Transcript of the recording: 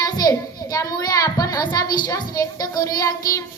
असेल. त्यामुळे आपण असा विश्वास व्यक्त करूया की.